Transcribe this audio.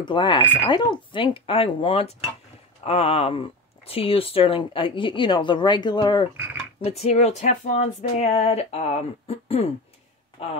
Glass. I don't think I want to use sterling, you know, the regular material. Teflon's bad.